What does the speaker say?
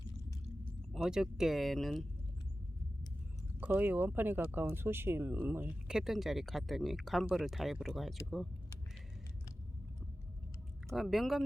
어저께는 거의 원판에 가까운 수심을 캤던 자리 갔더니 간벌을 다 해버려 가지고 명감.